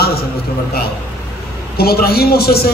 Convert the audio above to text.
En nuestro mercado. Como trajimos ese